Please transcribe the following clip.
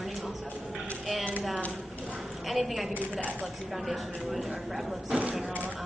Also. And anything I could do for the Epilepsy Foundation, I would, or for epilepsy in general.